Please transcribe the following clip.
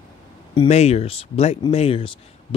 Mayors, black mayors,